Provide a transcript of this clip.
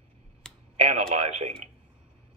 Analyzing.